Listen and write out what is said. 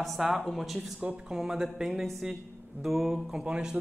Passar o Motif Scope como uma dependency do component do